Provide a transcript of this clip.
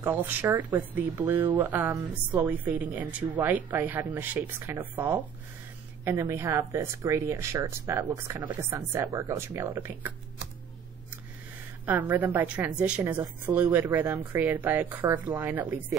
Golf shirt with the blue slowly fading into white by having the shapes kind of fall. And then we have this gradient shirt that looks kind of like a sunset where it goes from yellow to pink. Rhythm by transition is a fluid rhythm created by a curved line that leads the